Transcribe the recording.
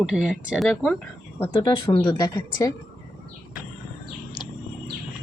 উঠে যাচ্ছে। দেখুন কতটা সুন্দর দেখাচ্ছে।